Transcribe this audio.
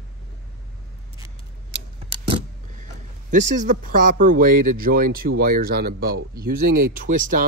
This is the proper way to join two wires on a boat, using a twist-on.